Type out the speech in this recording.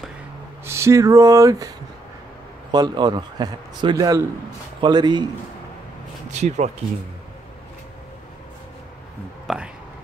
Sheetrock. Oh no, Soy Leal Quality Sheetrocking. Bye.